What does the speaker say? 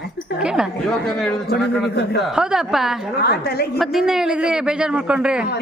ಕೇಳ. ಇವಾಗ ತಾನೇ ಹೇಳಿದ್ರು ಚೆನ್ನಾಗಿ ಕಾಣುತ್ತೆ ಅಂತ. ಹೌದಪ್ಪ, ಮತ್ತೆ ನಿನ್ನೆ ಹೇಳಿದ್ರಿ, ಬೇಜಾರು ಮಾಡ್ಕೊಂಡ್ರಿ.